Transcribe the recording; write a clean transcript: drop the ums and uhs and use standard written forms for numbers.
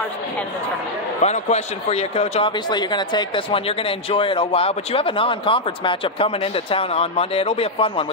As we can in the tournament. Final question for you, Coach. Obviously, you're going to take this one. You're going to enjoy it a while, but you have a non-conference matchup coming into town on Monday. It'll be a fun one.